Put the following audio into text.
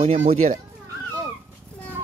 មួយនេះមួយទៀត។